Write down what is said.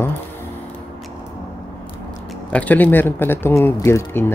Actually, meron pala tong built-in.